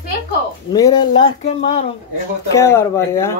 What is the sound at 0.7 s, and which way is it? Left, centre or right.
Speech, centre.